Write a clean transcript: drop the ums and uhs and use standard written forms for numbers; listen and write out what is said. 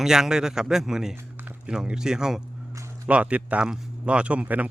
อย่างเลยนะครับเด้อมื้อนี้ครับพี่น้อง FC เฮา รอติดตามรอชมไปนำ